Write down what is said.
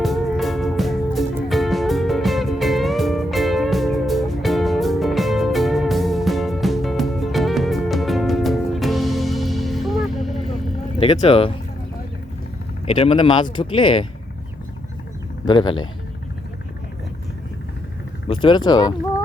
দেখেছো, এটার মধ্যে মাছ ঢুকলে ধরে ফেলে, বুঝতে পেরেছো?